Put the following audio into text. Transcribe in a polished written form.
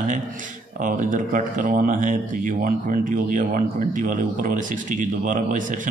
है और इधर कट करवाना है। तो ये 120 हो गया, 120 वाले ऊपर वाले 60 की दोबारा बाइसेक्शन।